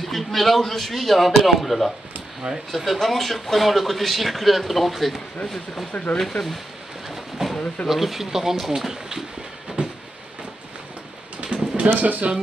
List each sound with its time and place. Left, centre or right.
0.0 s speech: centre
5.9 s speech: left
7.4 s a sound: centre
7.9 s speech: centre
9.8 s vehicle: right
11.4 s a sound: right
11.9 s speech: right